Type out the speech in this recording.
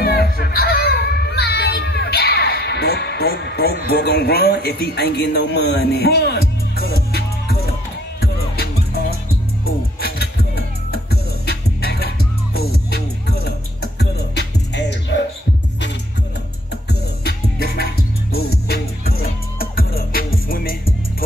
Oh my God! Broke, broke, broke, boy gon' run if he ain't getting no money. Run! Cut up, cut up, cut up, ooh, cut up, cut up, act up, ooh, ooh, cut up, cut up, ass, ooh, cut up, cut up, that's my, ooh, ooh, cut up, cut up, ooh, swimming.